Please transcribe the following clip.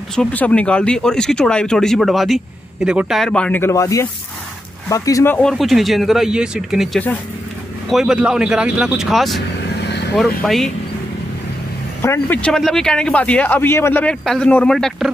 Swift सब निकाल दी और इसकी चौड़ाई भी थोड़ी सी बढ़वा दी। ये देखो टायर बाहर निकलवा दिए। बाकी इसमें और कुछ नहीं चेंज करा, ये सीट के नीचे से कोई बदलाव नहीं करा इतना कुछ खास। और भाई फ्रंट पीछे मतलब कि कहने की बात ये है, अब ये मतलब एक पहले नॉर्मल ट्रैक्टर।